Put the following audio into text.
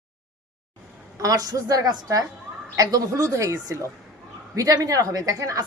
আমার সজনার গাছটা একদম হলুদ হয়ে গেছিল, ভিটামিনের হবে। দেখেন।